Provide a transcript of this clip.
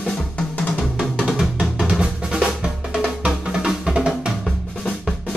(no speech)